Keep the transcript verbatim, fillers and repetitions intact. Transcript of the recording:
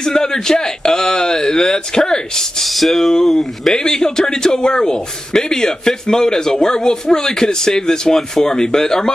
Another jet. Uh, that's cursed. So maybe he'll turn into a werewolf. Maybe a fifth mode as a werewolf really could have saved this one for me, but Armada